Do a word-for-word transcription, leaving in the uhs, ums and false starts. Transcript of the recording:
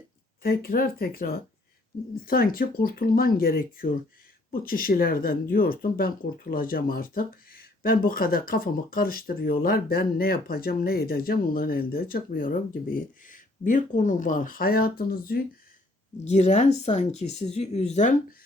Tekrar tekrar sanki kurtulman gerekiyor. Bu kişilerden diyorsun ben kurtulacağım artık. Ben bu kadar kafamı karıştırıyorlar. Ben ne yapacağım, ne edeceğim, onların elinde çıkmıyorum gibi bir konu var. Hayatınızı giren sanki sizi üzen.